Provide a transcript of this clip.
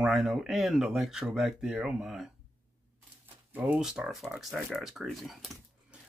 Rhino and Electro back there. Oh my. Oh, Star Fox. That guy's crazy.